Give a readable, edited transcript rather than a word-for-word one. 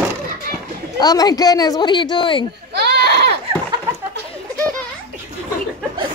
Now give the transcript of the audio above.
Oh my goodness, what are you doing?